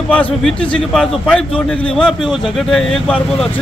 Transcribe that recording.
पास में वीटीसी के पास जो पाइप जोड़ने के लिए वहाँ पे वो झगड़ है। एक बार बोलो अच्छी।